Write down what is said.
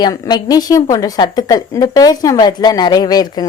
Magnesium போன்ற சத்துக்கள் இந்த பேரிச்சம்பழத்துல நிறையவே இருக்குங்க.